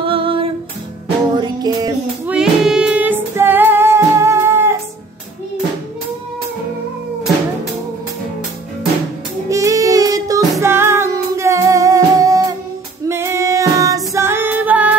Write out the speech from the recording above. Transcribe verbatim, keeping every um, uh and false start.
Porque fuiste y tu sangre me ha salvado.